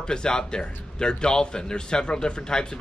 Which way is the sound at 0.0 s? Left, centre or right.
Centre.